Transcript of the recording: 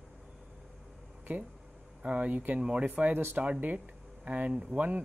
Okay, you can modify the start date, and one